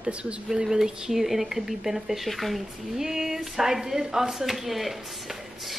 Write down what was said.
This was really, really cute and it could be beneficial for me to use. I did also get